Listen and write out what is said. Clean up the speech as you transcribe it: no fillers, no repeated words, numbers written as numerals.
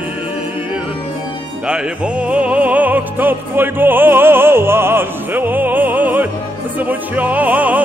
Дай Бог, чтоб твой голос живой звучал.